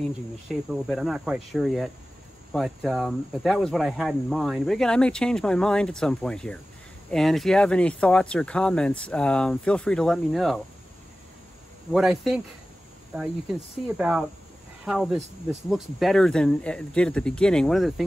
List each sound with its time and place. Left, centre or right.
0.5 s speech: centre
11.9 s speech: centre